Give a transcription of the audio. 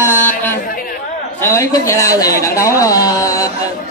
Sau mấy phút giải lao thì trận đấu.